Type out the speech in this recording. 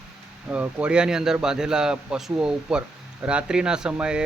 કોડિયાની અંદર બાંધેલા પશુઓ ઉપર રાત્રિના સમયે.